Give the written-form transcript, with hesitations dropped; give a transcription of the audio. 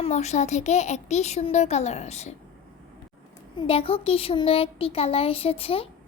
মশলা থেকে একটি সুন্দর কালার আসে। দেখো কি সুন্দর একটি কালার এসেছে।